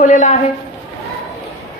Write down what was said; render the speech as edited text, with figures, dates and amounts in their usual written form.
दाखवलेला आहे.